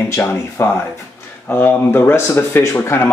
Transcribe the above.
Johnny 5. The rest of the fish were kind of